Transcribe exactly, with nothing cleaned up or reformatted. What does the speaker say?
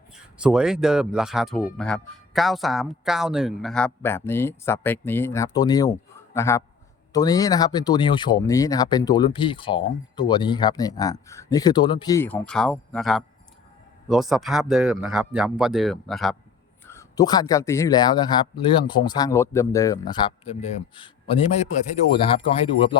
สวยเดิมราคาถูกนะครับ เก้าสามเก้าหนึ่ง นะครับ แบบนี้สเปคนี้นะครับ ตัว New นะครับ ตัวนี้นะครับเป็นตัว New โฉมนี้นะครับ เป็นตัวรุ่นพี่ของตัวนี้ครับนี่อ่ะนี่คือตัวรุ่นพี่ของเขานะครับ รถสภาพเดิมนะครับ ย้ำว่าเดิมนะครับ ทุกคันการันตีให้อยู่แล้วนะครับ เรื่องโครงสร้างรถเดิมๆนะครับ เดิมๆ วันนี้ไม่ได้เปิดให้ดูนะครับ ก็ให้ดูร